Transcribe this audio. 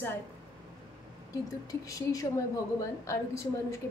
যায়, কিন্তু ঠিক সেই সময় ভগবান আরও কিছু মানুষকে।